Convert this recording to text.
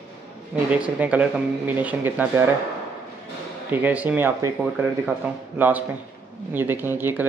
ये देख सकते हैं कलर कम्बिनेशन कितना प्यारा है, ठीक है। इसी में आपको एक और कलर दिखाता हूँ लास्ट में। ये देखें ये कलर।